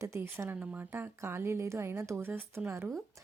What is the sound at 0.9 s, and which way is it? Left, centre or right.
Speech, right.